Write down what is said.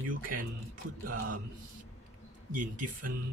You can put in different